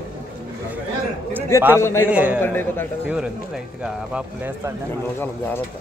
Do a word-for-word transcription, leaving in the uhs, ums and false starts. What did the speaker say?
పాపకి ఫీవర్ ఉంది లైట్గా, ఆ పాప లేస్తాను. జాగ్రత్త.